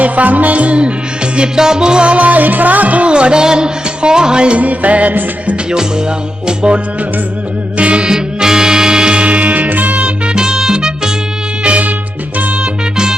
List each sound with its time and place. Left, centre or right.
0.0 s music: right
1.4 s music: centre; by 3.1 s right
3.1 s music: right
4.6 s music: right
7.8 s music: right
8.1 s music: centre
9.2 s music: right
10.0 s music: right
11.6 s music: right